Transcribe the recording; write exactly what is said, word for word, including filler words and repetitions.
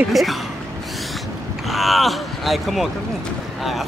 Let's go. Ah. All right, come on, come on. All right, I